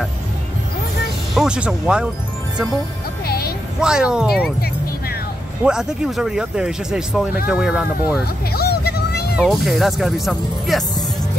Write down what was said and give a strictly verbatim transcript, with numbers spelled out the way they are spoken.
Oh my gosh. Oh, it's just a wild symbol? Okay. Wild. Character came out. Well, I think he was already up there. It's just they slowly make their way around the board. Okay. Oh, look at the lion. Oh, okay. That's gotta be something. Yes!